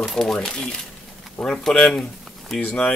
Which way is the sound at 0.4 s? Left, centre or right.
Centre.